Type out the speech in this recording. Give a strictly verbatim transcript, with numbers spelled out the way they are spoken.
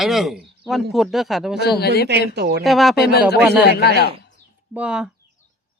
เลย วันพุธเด้อค่ะท่านผู้ชม เบิ่งแต่งตัว แต่ว่าเพิ่นก็บ่นั่น มาแล้ว บ่